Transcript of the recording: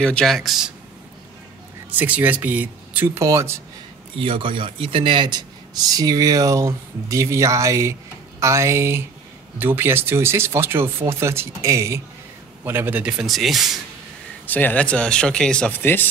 Jacks, 6 USB 2 ports, you got your Ethernet, serial, DVI, I, dual PS2. It says Vostro 430A, whatever the difference is. So yeah, that's a showcase of this.